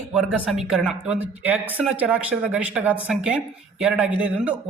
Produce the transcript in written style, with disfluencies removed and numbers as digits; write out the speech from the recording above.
ವರ್ಗ ಸಮೀಕರಣ. ಒಂದು ಎಕ್ಸ್ನ ಚರಾಕ್ಷರದ ಗರಿಷ್ಠ ಘಾತ ಸಂಖ್ಯೆ ಎರಡಾಗಿದೆ. ಇದೊಂದು.